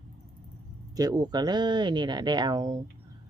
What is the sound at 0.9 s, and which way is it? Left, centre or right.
Speech, centre.